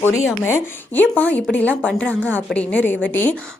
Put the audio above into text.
புரியாம ஏப்பா இப்படிலாம் பண்றாங்க அப்படின்னு ரேவதி.